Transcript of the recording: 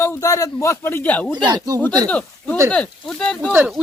ઉતારે તો બોસ પડી ગયા. ઉતર. તું ઉતર, ઉતર, તું ઉતર, ઉતર, તું. ઉતર.